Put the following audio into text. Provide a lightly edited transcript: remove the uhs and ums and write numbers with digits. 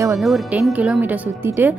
வந்து ஒரு 10 கிலோமீட்டர் சுற்றிட்டு.